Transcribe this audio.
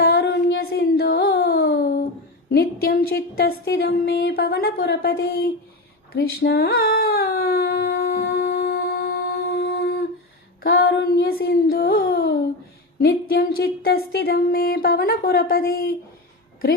காருண்ய சிந்தோ நித்யம் சித்தஸ்திதம் மே பவனபுரபதி கிருஷ்ணா. காருண்ய சிந்தோ நித்யம் சித்தஸ்திதம் மே பவனபுரபதி.